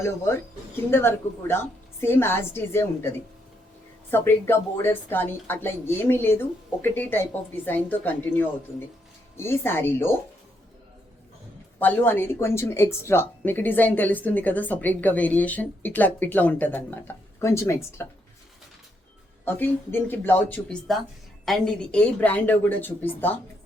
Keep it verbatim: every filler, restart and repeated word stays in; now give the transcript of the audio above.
All over కింద వరకు కూడా same as it ఈజే ఉంటుంది. సపరేట్గా బోర్డర్స్ కానీ అట్లా ఏమీ లేదు. ఒకటే టైప్ ఆఫ్ డిజైన్తో కంటిన్యూ అవుతుంది. ఈ శారీలో పళ్ళు అనేది కొంచెం ఎక్స్ట్రా, మీకు డిజైన్ తెలుస్తుంది కదా, సపరేట్గా వేరియేషన్ ఇట్లా ఇట్లా ఉంటుంది అనమాట, కొంచెం ఎక్స్ట్రా. ఓకే, దీనికి బ్లౌజ్ చూపిస్తా అండ్ ఇది ఏ బ్రాండ్ కూడా చూపిస్తా.